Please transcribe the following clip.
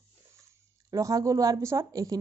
লসাগু লোৱাৰ পিছত এইখিনি।